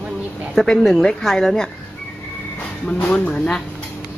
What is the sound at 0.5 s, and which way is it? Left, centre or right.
Speech, centre.